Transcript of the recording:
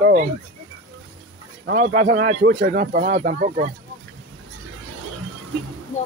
Todo. No pasa nada, Chucho, no es para nada tampoco.